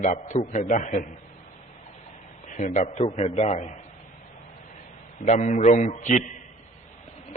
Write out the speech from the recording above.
ดับทุกข์ให้ได้ ดับทุกข์ให้ได้ ดำรงจิต